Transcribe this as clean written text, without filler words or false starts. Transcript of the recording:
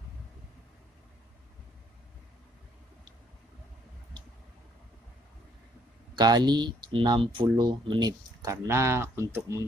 Kali 60 menit, karena untuk